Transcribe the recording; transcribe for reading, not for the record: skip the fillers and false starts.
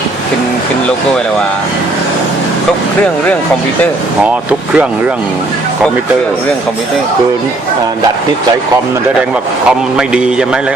ขึ้นโลโก้ไว้แล้วว่า ครบเครื่องเรื่องคอมพิวเตอร์ อ๋อทุกเครื่องเรื่องคอมพิวเตอร์ ครบเครื่องเรื่องคอมพิวเตอร์ คือดัดนิสัยคอมมันแสดงว่าคอมมันไม่ดีใช่ไหมเลย